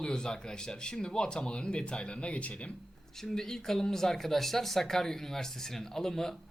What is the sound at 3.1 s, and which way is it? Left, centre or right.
Speech, centre.